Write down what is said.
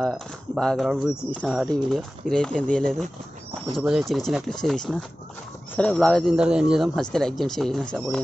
బాగా గ్రౌండ్ గురించి తీసిన కాబట్టి వీడియో ఇదైతే ఏం తీయలేదు, కొంచెం కొంచెం చిన్న చిన్న క్లిప్స్ తీసిన. సరే, బ్లాగ్ అయితే ఇంతటితో ఎండ్ చేద్దాం. నచ్చితే లైక్ చేయండి, షేర్ చేయండి, సపోర్ట్ చేయండి.